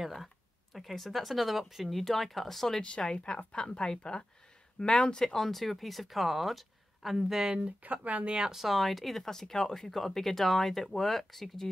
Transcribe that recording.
Okay, so that's another option. You die cut a solid shape out of pattern paper, mount it onto a piece of card, and then cut round the outside, either fussy cut, or if you've got a bigger die that works, you could use